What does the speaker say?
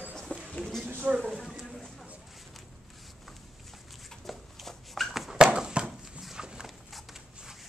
Keep the circle.